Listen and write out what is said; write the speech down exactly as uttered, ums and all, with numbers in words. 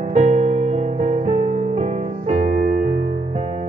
(no speech)